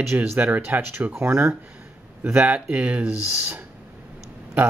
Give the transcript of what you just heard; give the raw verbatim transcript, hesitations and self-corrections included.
Edges that are attached to a corner, that is